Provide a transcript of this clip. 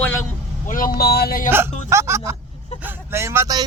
Walang malay ang puto na. Naimatay.